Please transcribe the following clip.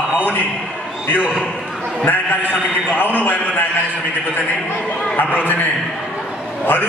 आउने यो नयाँ कार्य समितिको आउनुभएको नयाँ कार्य समितिको चाहिँ हाम्रो चाहिँ।